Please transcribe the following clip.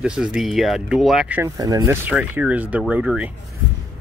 This is the dual action, and then this right here is the rotary.